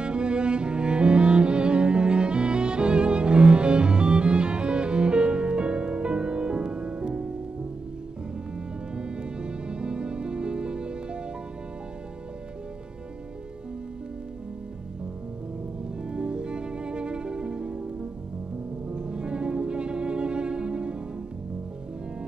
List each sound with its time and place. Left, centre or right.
0.0 s cello: right
8.9 s music: right
16.0 s music: right
18.9 s music: right